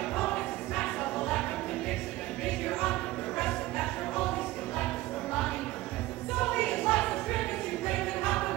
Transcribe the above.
Opponents, it smacks of a lack of conviction and means you're under duress, and that your only skill left is for money or chess. Soviet life was driven to blame, then how come